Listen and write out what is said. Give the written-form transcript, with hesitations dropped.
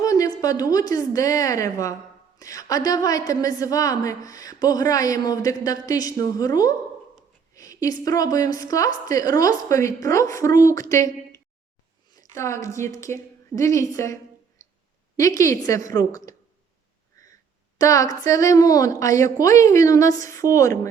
Вони впадуть з дерева. А давайте ми з вами пограємо в дидактичну гру і спробуємо скласти розповідь про фрукти. Так, дітки, дивіться, який це фрукт? Так, це лимон. А якої він у нас форми?